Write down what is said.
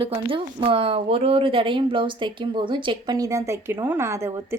உங்களுக்கு வந்து ஒரு ஒரு தடையும் ப்ளவுஸ் தைக்கும் போதும் செக் பண்ணி தான் தைக்கணும். நான் அதை ஒத்து.